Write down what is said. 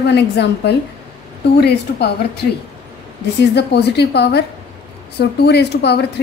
One example, 2 raised to power 3. This is the positive power. So 2 raised to power 3.